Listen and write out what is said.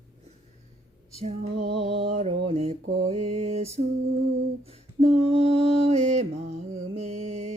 샤론의 예수 나의 마음에.